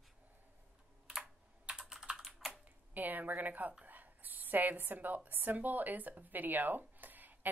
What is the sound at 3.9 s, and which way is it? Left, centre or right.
A woman's voice, right.